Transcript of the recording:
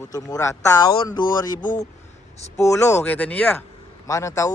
Betul murah. Tahun 2010 kereta ni ya. Mana tahu.